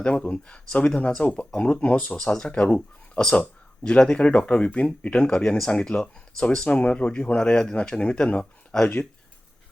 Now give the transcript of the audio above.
माध्यमातून संविधानाचा अमृत महोत्सव साजरा करू, असं जिल्हाधिकारी डॉक्टर विपिन इटनकर यांनी सांगितलं. 26 नोव्हेंबर रोजी होणाऱ्या या दिनाच्या निमित्तानं आयोजित.